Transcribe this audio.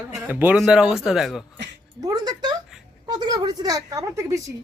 বরুণদার অবস্থা দেখো। বরুণ দেখ তো কতগুলো ভরেছে, দেখ আমার থেকে বেশি।